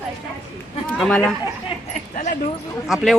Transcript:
आम्हाला आपले.